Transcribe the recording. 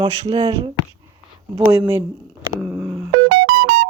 মশলার বয়মের।